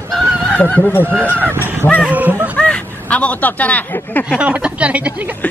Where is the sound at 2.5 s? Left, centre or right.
Centre.